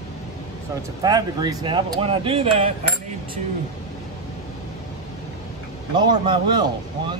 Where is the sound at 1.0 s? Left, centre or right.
Centre.